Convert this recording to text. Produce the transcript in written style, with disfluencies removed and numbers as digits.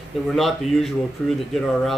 That were not the usual crew that did our rally.